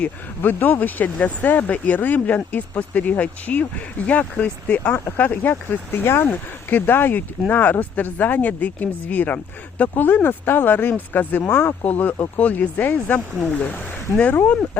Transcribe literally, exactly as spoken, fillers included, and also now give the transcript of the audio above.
Видовища для себе і римлян, і спостерігачів, як, христия... як християн кидають на розтерзання диким звірам. Та коли настала римська зима, колізей замкнули. Нерон.